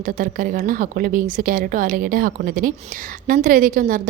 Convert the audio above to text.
ತರಕಾರಿಗಳನ್ನ ಹಾಕ್ಕೊಳ್ಳಿ. Beans, carrot, ಆಲೂಗೆಡ್ಡೆ ಹಾಕ್ಕೊಂಡಿದ್ದೀನಿ. ನಂತರ ಇದಕ್ಕೆ ಒಂದು ಅರ್ಧ.